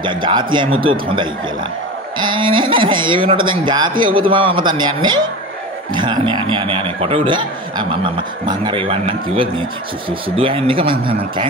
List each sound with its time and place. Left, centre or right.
0.0 s a man's voice: centre